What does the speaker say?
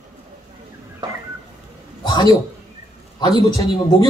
관욕. 아기 부처님은 목욕.